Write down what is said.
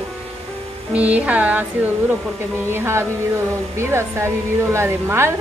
Mi hija ha sido duro porque mi hija ha vivido dos vidas, ha vivido la de madre.